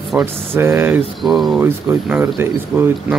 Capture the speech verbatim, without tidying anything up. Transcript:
फट से इसको इसको इतना करते, इसको इतना।